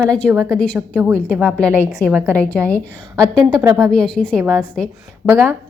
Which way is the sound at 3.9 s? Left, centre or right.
Centre.